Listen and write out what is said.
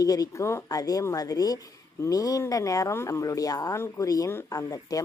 அதிகரிக்கும். அதே மாதிரி நீண்ட நேரம் நம்மளுடைய ஆண்குறியின் அந்த